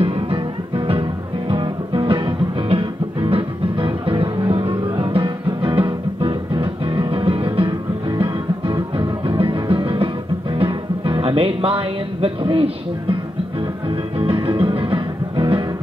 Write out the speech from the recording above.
I made my invocation.